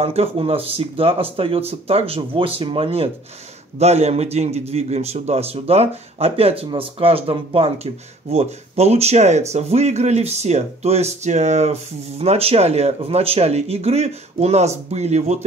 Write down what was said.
Банках у нас всегда остается также 8 монет. Далее мы деньги двигаем сюда, сюда. Опять у нас в каждом банке. Вот. Получается, выиграли все. То есть в начале игры у нас были вот